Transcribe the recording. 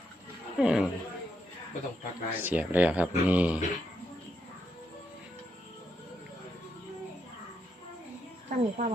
บ่ต้องพักได้ เสียบแล้วครับนี่ ซ้ำนี่พอ